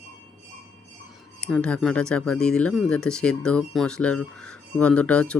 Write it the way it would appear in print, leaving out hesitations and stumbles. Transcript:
ঢাকনাটা চাপা দিয়ে দিলাম যাতে সেদ্ধ হোক, মশলার গন্ধটাও।